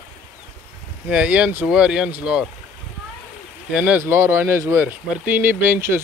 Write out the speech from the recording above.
Nee, eens hoër, eens laer. Een is laer, een is hoër. Martini benches.